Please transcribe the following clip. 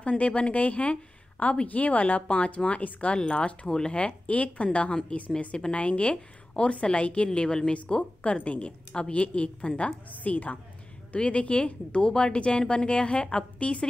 फंदे बन गए हैं। अब ये वाला पांचवा इसका लास्ट होल है, एक फंदा हम इसमें से बनाएंगे और सिलाई के लेवल में इसको कर देंगे। अब ये एक फंदा सीधा। तो ये देखिए दो बार डिजाइन बन गया है। अब तीसरी।